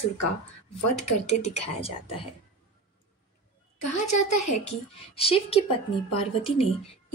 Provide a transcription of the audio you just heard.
का वध करते दिखाया जाता है। कहा जाता है कि शिव की पत्नी पार्वती ने।